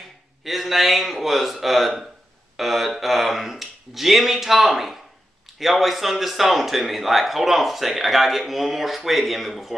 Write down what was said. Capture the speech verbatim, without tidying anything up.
His name was uh, uh, um, Jimmy Tommy. He always sung this song to me. Like, hold on for a second. I gotta get one more swig in me before.